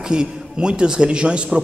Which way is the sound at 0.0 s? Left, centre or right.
Centre.